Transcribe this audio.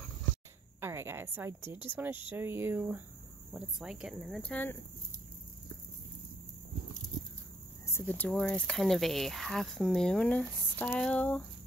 All right, guys, so I did just want to show you what it's like getting in the tent. So the door is kind of a half moon style.